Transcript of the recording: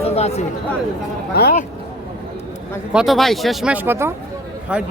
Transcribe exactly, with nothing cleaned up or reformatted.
আছে। হ্যাঁ, কত ভাই শেষ ম্যাচ কত?